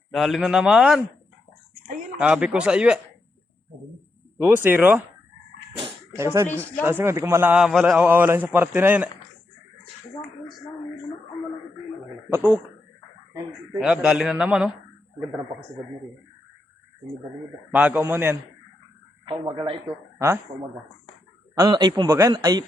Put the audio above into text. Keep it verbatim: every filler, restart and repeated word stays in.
Dali na naman. Sabi ko sa iyo eh. two zero. Sabi ko sa, sabi ko, hindi ko man awala sa parte na yun eh. Isang place lang, meron na. Ang malaki ito. Batuk. Kaya dali na naman oh. Ang ganda ng pakasibad mo rin. Lumida-lumida. Maaga mo na yan. Paumaga lang ito. Ha? Paumaga. Ano, ay pumbagan? Ay.